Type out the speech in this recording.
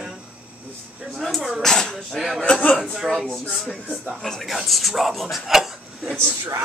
There's no more room in the shower. I got nothing It's already problems. strong. Stop. I got problems.